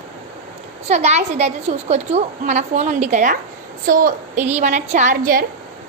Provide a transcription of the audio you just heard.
So guys, ఇదైతే చూసుకోవచ్చు, మన ఫోన్ ఉంది కదా. సో ఇది మన ఛార్జర్.